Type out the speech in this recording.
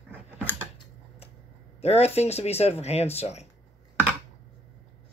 There are things to be said for hand sewing.